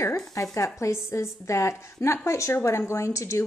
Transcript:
I've got places that I'm not quite sure what I'm going to do.